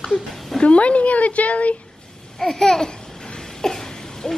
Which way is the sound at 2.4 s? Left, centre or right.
Centre.